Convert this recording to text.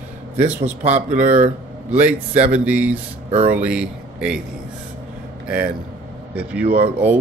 This was popular late 70s, early 80s. And if you are old